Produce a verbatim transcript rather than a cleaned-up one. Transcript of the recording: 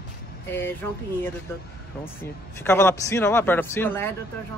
É, João Pinheiro. Do... João Pinheiro. Ficava na piscina lá, perto da piscina? Escolar doutor João.